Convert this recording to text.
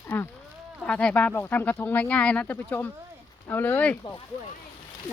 อ้าว ป้าไทยบ้านบอกทำกระทงง่ายๆนะท่านผู้ชม เอาเลย บอกกล้วย